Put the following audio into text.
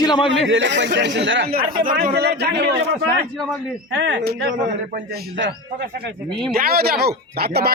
मागली. 85 जरा. मागली. मी द्या हो, द्या भाऊ आता.